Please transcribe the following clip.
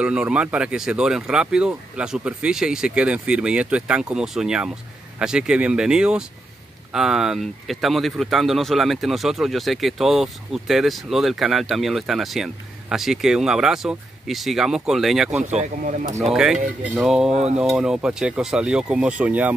Lo normal para que se doren rápido la superficie y se queden firmes. Y esto es tan como soñamos. Así que bienvenidos. Estamos disfrutando no solamente nosotros, yo sé que todos ustedes, los del canal, también lo están haciendo. Así que un abrazo y sigamos con leña con todo. ¿Okay? No, no, no, Pacheco, salió como soñamos.